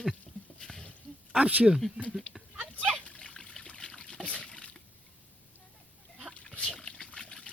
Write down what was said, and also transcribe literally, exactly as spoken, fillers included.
Apshı.